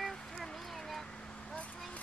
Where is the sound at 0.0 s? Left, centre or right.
Centre.